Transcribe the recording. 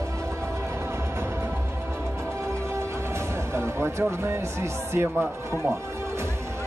Центр. Платежная система Хумо.